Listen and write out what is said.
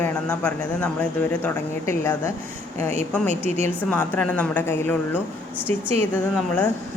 വേണമെന്നാണ് പറഞ്ഞത്. നമ്മൾ ഇതുവരെ തുടങ്ങിയിട്ടില്ല അത്. ഇപ്പം മെറ്റീരിയൽസ് മാത്രമാണ് നമ്മുടെ കയ്യിലുള്ളൂ. സ്റ്റിച്ച് ചെയ്തത് നമ്മൾ.